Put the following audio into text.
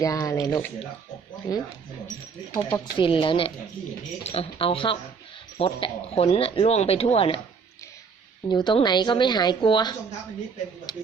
ยาเลยลูก ครบวัคซีนแล้วเนี่ย เอาเข้า หมดอะขนอะร่วงไปทั่วน่ะ อยู่ตรงไหนก็ไม่หายกลัว